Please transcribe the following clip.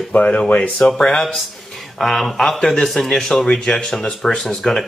by the way. So perhaps after this initial rejection, this person is going to